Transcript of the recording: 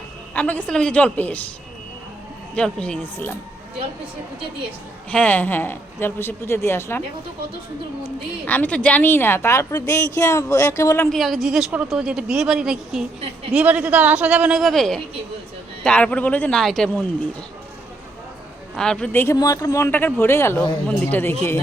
আমরা গেছিলাম এই যে জল্পেশে গেছিলাম। জল্পেশে পুজো দিয়ে আসলাম। হ্যাঁ হ্যাঁ, জল্পেশে পুজো দিয়ে আসলাম। দেখো তো কত সুন্দর মন্দির। আমি তো জানি না, তারপরে দেখে একে বললাম কি আগে জিজ্ঞেস করো তো যে এটা বিয়ে বাড়ি নাকি কি, বিয়ে বাড়িতে তো আর আসা যাবে না ওইভাবে। ঠিকই বলছো, হ্যাঁ। তারপরে বললো যে না এটা মন্দির। তারপরে দেখে মনটাকে ভরে গেল মন্দিরটা দেখে।